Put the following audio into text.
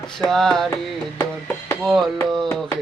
চারিজন বলো।